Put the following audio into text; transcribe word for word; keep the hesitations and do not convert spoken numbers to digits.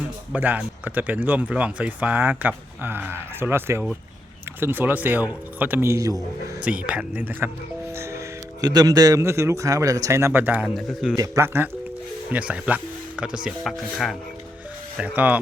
บาดาลก็จะเป็นร่วมระหว่างไฟฟ้ากับ โซลาร์เซลล์ ซึ่งโซลาร์เซลล์เขาจะมีอยู่ สี่ แผ่นนี่นะครับ คือเดิมๆก็คือลูกค้าเวลาจะใช้น้ำบาดาลเนี่ยก็คือเสียบปลั๊กฮะ เนี่ยใส่ปลั๊กเขาจะเสียบปลั๊กข้างๆ แต่ก็